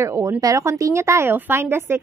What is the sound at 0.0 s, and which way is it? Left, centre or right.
A woman's voice, right.